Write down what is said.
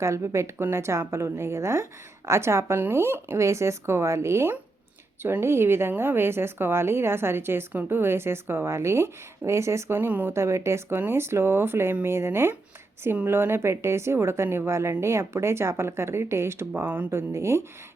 కలిపి పెట్టుకున్న చేపలు ఉన్నాయి కదా, ఆ చేపల్ని వేసేసుకోవాలి. చూడండి, ఈ విధంగా వేసేసుకోవాలి. ఇలా సరి చేసుకుంటూ వేసేసుకోవాలి. వేసేసుకొని మూత పెట్టేసుకొని స్లో ఫ్లేమ్ మీదనే సిమ్లోనే పెట్టేసి ఉడకనివ్వాలండి. అప్పుడే చేపల కర్రీ టేస్ట్ బాగుంటుంది.